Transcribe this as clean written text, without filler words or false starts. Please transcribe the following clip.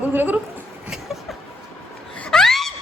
रुक रुक।